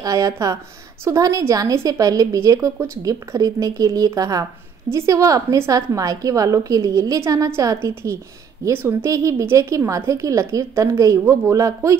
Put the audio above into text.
आया था। सुधा ने जाने से पहले विजय को कुछ गिफ्ट खरीदने के लिए कहा, जिसे वह अपने साथ मायके वालों के लिए ले जाना चाहती थी। ये सुनते ही विजय के माथे की लकीर तन गई। वो बोला, कोई